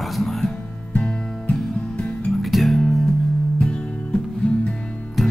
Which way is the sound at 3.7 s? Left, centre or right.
Left.